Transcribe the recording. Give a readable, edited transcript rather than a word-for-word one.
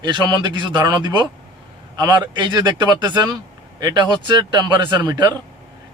এ সম্বন্ধে কিছু ধারণা দিব। আমার এই যে দেখতে পাচ্ছেন, এটা হচ্ছে টেম্পারেচার মিটার।